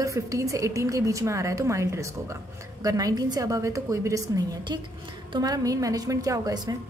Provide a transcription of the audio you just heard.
अगर 15 से 18 के बीच में आ रहा है तो माइल्ड रिस्क होगा, अगर 19 से अबव है तो कोई भी रिस्क नहीं है, ठीक। तो हमारा मेन मैनेजमेंट क्या होगा इसमें?